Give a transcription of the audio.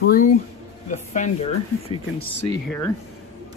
Through the fender, if you can see here.